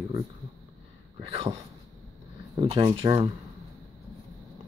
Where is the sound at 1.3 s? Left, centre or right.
Centre.